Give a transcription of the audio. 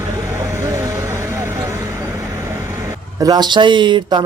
রাজশাহীর।